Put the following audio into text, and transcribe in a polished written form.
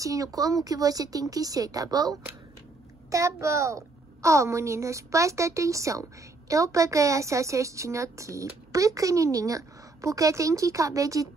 Ensino como que você tem que ser, tá bom? Tá bom. Ó, meninas, presta atenção. Eu peguei essa cestinha aqui, pequenininha, porque tem que caber de